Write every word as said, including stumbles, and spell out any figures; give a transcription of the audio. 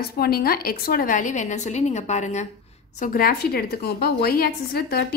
கரஸ்பாண்டிங்காக எக்ஸோட வேல்யூ என்னன்னு சொல்லி நீங்கள் பாருங்கள். So graph sheet எடுத்துக்கோங்கப்பா. Y ஆக்சிஸில் thirty.